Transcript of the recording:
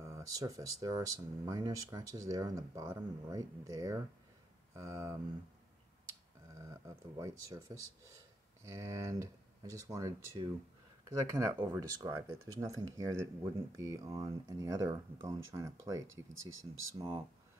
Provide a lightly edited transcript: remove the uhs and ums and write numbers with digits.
surface. There are some minor scratches there on the bottom right there of the white surface. And I just wanted to, because I kind of over-described it, there's nothing here that wouldn't be on any other bone china plate. You can see some small